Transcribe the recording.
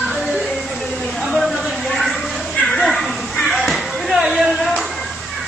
Kinaya na.